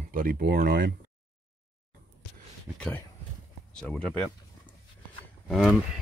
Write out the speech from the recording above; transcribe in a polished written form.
Bloody boring I am. Okay, so we'll jump out.